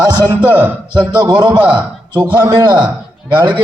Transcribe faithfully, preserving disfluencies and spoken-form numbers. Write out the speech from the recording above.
हा संत संत गोरोबा, चोखामेळा, गाडगे.